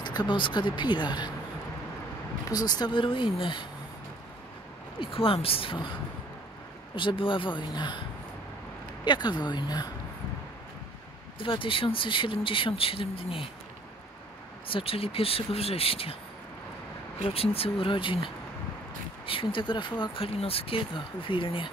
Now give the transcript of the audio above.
Matka Boska de Pilar. Pozostały ruiny i kłamstwo, że była wojna. Jaka wojna? 2077 dni. Zaczęli 1 września, rocznicę urodzin świętego Rafała Kalinowskiego w Wilnie.